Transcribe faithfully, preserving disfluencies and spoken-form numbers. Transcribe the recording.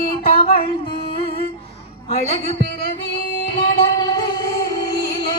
தவழ்ந்து அழகு பெறவே நடந்து.